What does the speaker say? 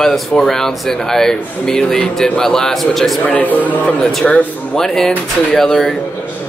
Those 4 rounds, and I immediately did my last, which I sprinted from the turf from one end to the other.